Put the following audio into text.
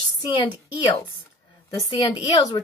Sand eels. The sand eels were